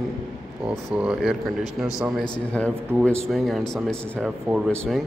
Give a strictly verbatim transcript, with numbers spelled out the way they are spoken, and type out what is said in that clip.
Of uh, air conditioner. Some A Cs have two-way swing and some A Cs have four-way swing.